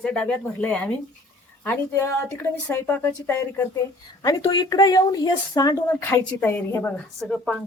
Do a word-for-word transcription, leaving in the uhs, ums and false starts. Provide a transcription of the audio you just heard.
डब्यात भरलंय आम्ही आणि त्या- तिकडे मी स्वयंपाकाची तयारी करते आणि तो इकडे येऊन हे सांडून खायची तयारी. हे बघा, सगळं पांग.